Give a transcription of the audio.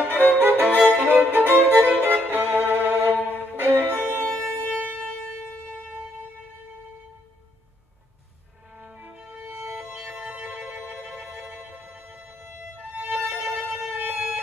(no speech)